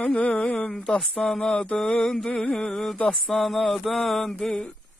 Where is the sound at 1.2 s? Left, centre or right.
Centre.